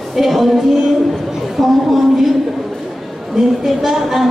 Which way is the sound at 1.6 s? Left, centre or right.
Centre.